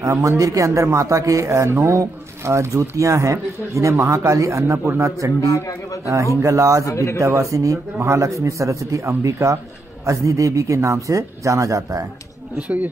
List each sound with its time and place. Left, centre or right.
0.0 s speech: right
5.4 s a man's voice: left
6.4 s speech: right
6.9 s a man's voice: left
7.2 s speech: right
12.5 s speech: right